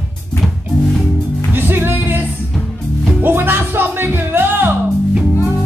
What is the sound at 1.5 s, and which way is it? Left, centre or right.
Music, right.